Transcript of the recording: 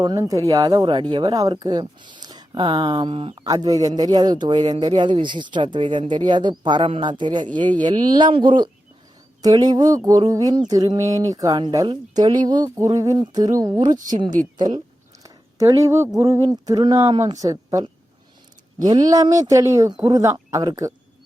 ஒன்றும் தெரியாத ஒரு அடியவர். அவருக்கு அத்வைதம் தெரியாது, துவைதம் தெரியாது, விசிஷ்டாத்வைதம் தெரியாது, பரம்னா தெரியாது, எல்லாம் குரு. தெளிவு குருவின் திருமேனி காண்டல், தெளிவு குருவின் திரு உரு சிந்தித்தல், தெளிவு குருவின் திருநாமம் செப்பல், எல்லாமே தெளிவு குரு தான் அவருக்கு.